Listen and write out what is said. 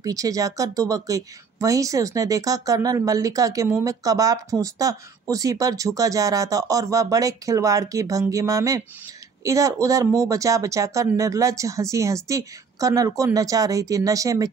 पीछे जाकर दुबक गई। वहीं से उसने देखा कर्नल मल्लिका के मुंह में कबाब ठूंसता उसी पर झुका जा रहा था और वह बड़े खिलवाड़ की भंगिमा में इधर उधर मुंह बचा बचा कर निर्लज्ज हंसी हंसती कर्नल को नचा रही थी। नशे में।